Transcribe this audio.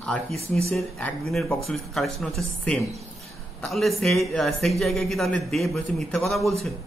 আর কিসমিসের একদিনের box office collection হচ্ছে same. তাহলে সেই জায়গায় কি তাহলে দেব হচ্ছে মিথ্যা কথা বলছে?